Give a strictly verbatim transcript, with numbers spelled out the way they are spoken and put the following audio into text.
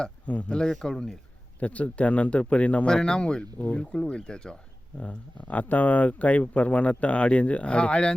हं, हं. तर लगेच कळून येईल. त्याचं त्यानंतर परिणाम परिणाम होईल. हो. बिलकुल होईल त्याच्यावर. हा. आता काही प्रमाणात आडी हा, आळ्या.